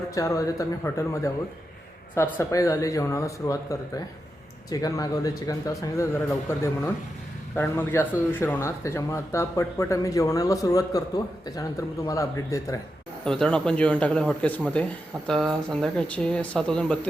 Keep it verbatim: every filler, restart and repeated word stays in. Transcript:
चार वाजेत आम्ही हॉटेलमध्ये आहोत. साफसफाई झाली, जेवणाला सुरुवात करतो आहे. चिकन मागवले, चिकनचा सांगितलं जरा लवकर दे म्हणून, कारण मग जास्त उशीर होणार. त्याच्यामुळे आता पटपट आम्ही जेवणाला सुरुवात करतो, त्याच्यानंतर मग तुम्हाला अपडेट देत राहील. तर मित्रांनो, आपण जेवण टाकलं हॉटकेसमध्ये. आता संध्याकाळचे सात वाजून बत्तीस.